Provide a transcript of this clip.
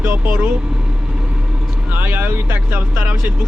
Do oporu. A ja i tak tam staram się dwóch.